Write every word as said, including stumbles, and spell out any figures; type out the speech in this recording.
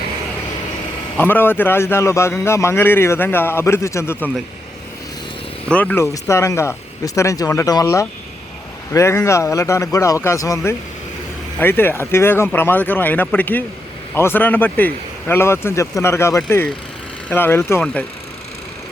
అమరావతి రాజధానిలో భాగంగా మంగళగిరి ఈ విధంగా అభివృద్ధి చెందుతుంది. రోడ్లు విస్తారంగా విస్తరించి ఉండటం వల్ల వేగంగా వెళ్ళటానికి కూడా అవకాశం ఉంది. అయితే అతివేగం ప్రమాదకరం అయినప్పటికీ అవసరాన్ని బట్టి వెళ్ళవచ్చని చెప్తున్నారు కాబట్టి ఇలా వెళుతూ ఉంటాయి.